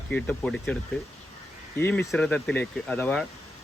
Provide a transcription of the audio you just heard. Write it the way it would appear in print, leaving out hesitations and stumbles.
ആക്കിയിട്ട് പൊടിച്ചെടുത്ത് ഈ മിശ്രിതത്തിലേക്ക് അഥവാ